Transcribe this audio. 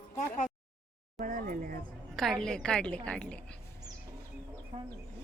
काढले काढले काढले.